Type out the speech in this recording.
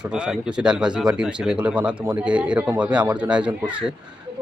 সমস্যা। আমি কিছু ডাল ভাজি বা ডিম সিম এগুলো বানাতো মনিকে এরকমভাবে আমার জন্য আয়োজন করছে।